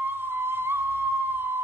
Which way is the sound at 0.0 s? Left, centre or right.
Right.